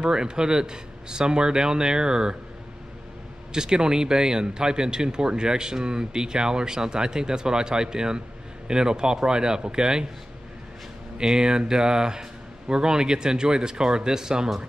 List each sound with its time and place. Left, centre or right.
0.0 s speech: centre
3.5 s speech: centre
11.1 s speech: centre